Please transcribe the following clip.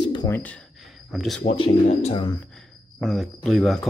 Point, I'm just watching that one of the bluebar